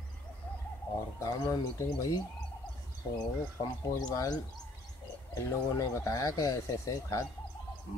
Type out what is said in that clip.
और गांव में मीटिंग भई तो कंपोज वाल इन लोगों ने बताया कि ऐसे ऐसे खाद।